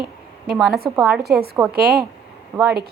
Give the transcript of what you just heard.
నీ మనసు పాడు చేసుకోకే. వాడికి.